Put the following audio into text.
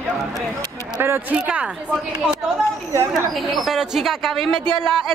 Pero chica, que habéis metido en la